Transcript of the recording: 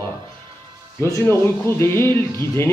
Gözüne uyku değil gideni.